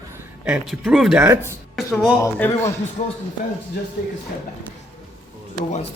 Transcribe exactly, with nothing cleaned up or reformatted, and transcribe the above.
And to prove that, first of all, everyone who's close to the fence, just take a step back. So one.